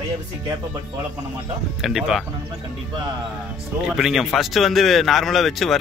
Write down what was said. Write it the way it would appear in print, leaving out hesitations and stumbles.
நிறைய விஷயம் கேட்போம், பட் ஃபாலோ பண்ண மாட்டோம். கண்டிப்பா. பண்ணணும்னா கண்டிப்பா ஸ்லோ. இப்போ நீங்கள் ஃபர்ஸ்ட் வந்து நார்மலாக வச்சு.